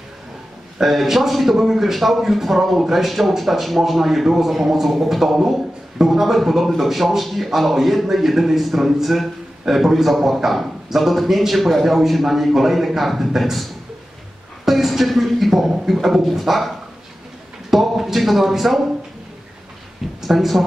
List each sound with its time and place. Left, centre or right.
0.7 s a man's voice: centre
14.6 s a sound: centre
15.9 s a man's voice: centre
20.2 s speech: centre